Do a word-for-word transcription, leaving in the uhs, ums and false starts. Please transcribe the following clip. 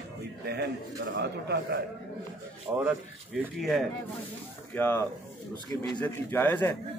कोई बहन पर हाथ उठाता है, औरत बेटी है, क्या उसकी बेइज्जती जायज़ है?